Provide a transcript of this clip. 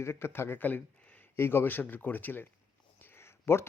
Director থাকাকালীন এই গবেষণাটি করেছিলেন।